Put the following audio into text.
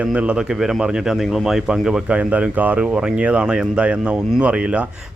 എന്നുള്ളതൊക്കെ വിവരം അറിഞ്ഞിട്ട് ഞാൻ നിങ്ങളുമായി പങ്കുവെക്കാം. എന്തായാലും കാറ് ഉറങ്ങിയതാണോ എന്താ എന്ന ഒന്നും അറിയില്ല.